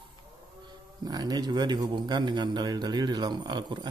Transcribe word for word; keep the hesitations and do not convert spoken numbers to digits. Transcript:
Nah, ini juga dihubungkan dengan dalil-dalil dalam Al-Quran.